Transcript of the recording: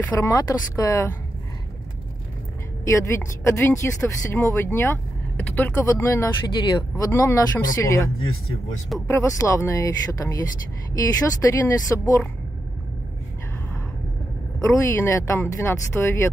Реформаторская и адвентистов седьмого дня. Это только в одной нашей деревне, в одном нашем селе. Православная еще там есть. И еще старинный собор, руины там 12 века.